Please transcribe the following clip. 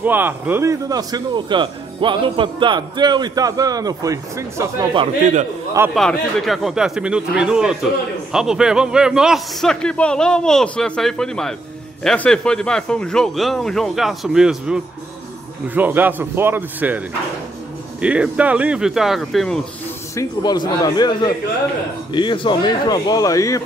Com Arlindo na sinuca, com a dupla Tadeu e Tadano. Foi sensacional a partida. A partida que acontece minuto em minuto. Vamos ver, vamos ver. Nossa, que bolão, moço! Essa aí foi demais. Essa aí foi demais, foi um jogão, um jogaço mesmo, viu? Um jogaço fora de série. E tá livre, tá? Temos 5 bolas em cima da mesa. E somente uma bola aí.